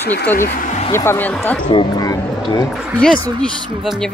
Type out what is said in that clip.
Nikt o nich nie pamięta. Pamięta. Jezu, liść mi we mnie.